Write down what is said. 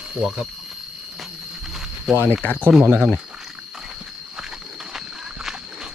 ปวกครับ ปวกอันนี้กัดคนหมดนะครับเนี่ย